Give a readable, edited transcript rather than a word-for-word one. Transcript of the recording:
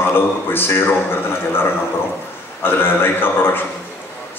அளவுக்கு போய் சேரும்ங்கிறத நாங்கள் எல்லாரும் நம்புகிறோம். அதில் லைக்கா ப்ரொடக்ஷன்.